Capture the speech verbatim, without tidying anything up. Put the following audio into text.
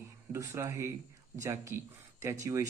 दुसरं आहे जॅकी. त्याची वैशिष्ट्य.